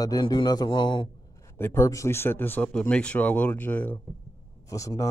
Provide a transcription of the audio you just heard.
I didn't do nothing wrong. They purposely set this up to make sure I go to jail for some.